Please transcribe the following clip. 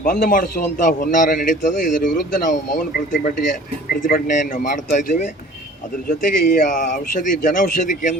ಬಂದ್ ಮಾಡಿಸುವಂಥ ಹುನ್ನಾರ ನಡೀತದೆ. ಇದರ ವಿರುದ್ಧ ನಾವು ಮೌನ ಪ್ರತಿಭಟನೆಯನ್ನು ಮಾಡ್ತಾ ಇದ್ದೇವೆ. ಅದ್ರ ಜೊತೆಗೆ ಈ ಜನೌಷಧಿ ಕೇಂದ್ರ.